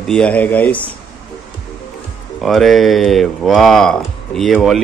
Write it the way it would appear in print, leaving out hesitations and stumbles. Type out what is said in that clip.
दिया है गाइस। अरे वाह, ये वॉल्यूम।